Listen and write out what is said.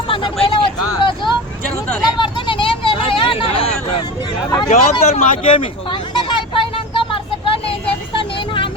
మొన్నటి వేళ వచ్చిన రోజు మీ పిల్లలు పడితే నేనేం చేయలేయా అన్నాడు. జవాబుదారు మాకేమి? పండగ అయిపోయినాక మరుసటి రోజు నేను చేపిస్తాను, నేను హామీ.